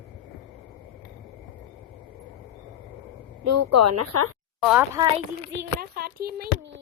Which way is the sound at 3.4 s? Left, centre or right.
Right.